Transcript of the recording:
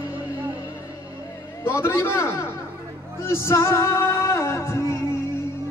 Dotrima. Sathi.